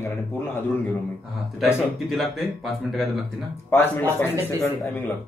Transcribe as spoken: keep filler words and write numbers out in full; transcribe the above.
आणि पूर्ण हादरून गेलो मी. हा, ते टायमिंग किती लागते? पाच मिनिटं काय लागते ना? पाच मिनिट पस्तीस पाच मिनिटं तीस सेकंड टायमिंग लागतो.